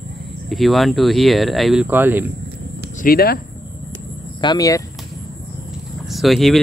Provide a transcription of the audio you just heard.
If you want to hear, I will call him. Shrida, come here. So he will